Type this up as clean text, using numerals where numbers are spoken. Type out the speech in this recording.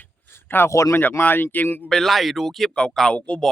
ถ้าคนมันอยากมาจริงๆ ไปไล่ดูคลิปเก่าๆ กูบอก